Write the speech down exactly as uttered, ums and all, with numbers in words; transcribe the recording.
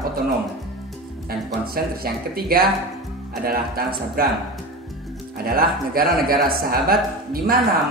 Otonom. Dan konsentris yang ketiga adalah Tanah Sabrang, adalah negara-negara sahabat di mana.